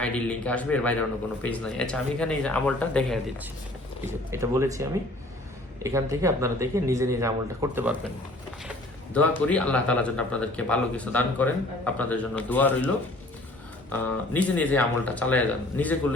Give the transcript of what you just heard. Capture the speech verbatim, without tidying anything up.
আইডির লিঙ্ক আসবে, এর বাইরে অন্য কোনো পেজ নাই। আচ্ছা, আমি এখানে এই আমলটা দেখিয়ে দিচ্ছি, এটা বলেছি আমি, এখান থেকে আপনারা দেখে নিজে নিজে আমলটা করতে পারবেন। দোয়া করি আল্লাহ তাআলা যেন আপনাদেরকে ভালো কিছু দান করেন। আপনাদের জন্য দোয়া রইল। নিজে নিজে আমলটা চালিয়ে যান, নিজে করলে।